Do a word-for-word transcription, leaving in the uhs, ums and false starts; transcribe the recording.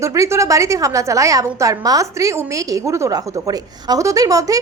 দুর্বৃত্তরা বাড়িতে হামলা চালায় এবং তার মা, স্ত্রী ও মেয়েকে গুরুতর আহত করে। আহতদের মধ্যে।